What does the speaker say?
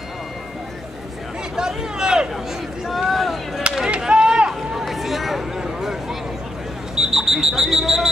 ¡Pista libre! ¡Pista! ¡Pista libre!